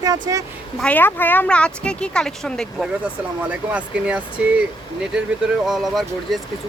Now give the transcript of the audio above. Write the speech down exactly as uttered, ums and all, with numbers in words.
আছে ভাইয়া। ভাইয়া, আমরা আজকে কি কালেকশন দেখব? হ্যালো, আসসালামু আলাইকুম। আজকে নিয়ে আসছি নেটের ভিতরে all over gorgeous কিছু।